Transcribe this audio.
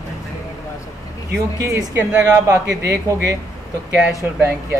क्योंकि इसके अंदर आप आके देखोगे तो कैश और बैंक की।